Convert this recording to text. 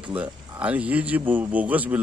आणि ही जी bogus bill.